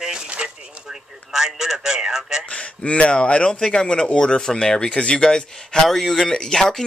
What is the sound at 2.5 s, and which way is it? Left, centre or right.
Speech, left.